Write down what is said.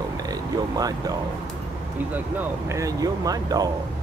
Man, you're my dog. He's like, no, man, you're my dog.